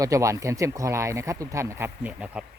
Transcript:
ก็จะหว่านแคลเซียมคลอไรด์นะครับทุกท่านนะครับเนี่ยนะครับ